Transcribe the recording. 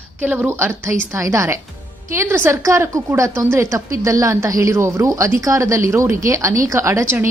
ಕೆಲವರು ಅರ್ಥೈಸ್ತಾ ಇದ್ದಾರೆ. ಕೇಂದ್ರ ಸರ್ಕಾರಕ್ಕೂ ಕೂಡ ತೊಂದರೆ ತಪ್ಪಿದ್ದಲ್ಲ ಅಂತ ಹೇಳಿರುವವರು, ಅಧಿಕಾರದಲ್ಲಿರೋರಿಗೆ ಅನೇಕ ಅಡಚಣೆ.